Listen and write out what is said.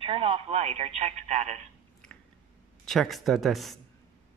Turn off light or check status. Check status.